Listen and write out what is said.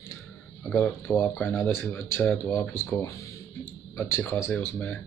अगर तो आपका एनालिसिस अच्छा है तो आप उसको अच्छे खासे उसमें।